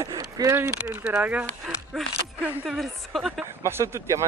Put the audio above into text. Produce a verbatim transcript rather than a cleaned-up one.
Pieno di gente, raga. Guardate quante persone. Ma sono tutti a